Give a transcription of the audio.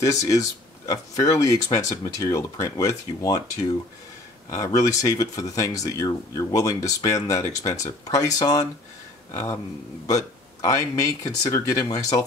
This is a fairly expensive material to print with. You want to really save it for the things that you're willing to spend that expensive price on. But I may consider getting myself